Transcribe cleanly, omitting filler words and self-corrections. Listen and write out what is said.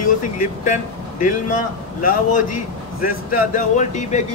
Using Lipton, Dilmah, Lavoji, Zesta, the whole tea bag.